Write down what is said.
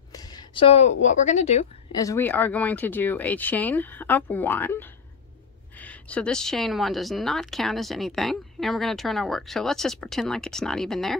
So what we're going to do is we are going to do a chain of 1. So this chain 1 does not count as anything, and we're going to turn our work. So let's just pretend like it's not even there.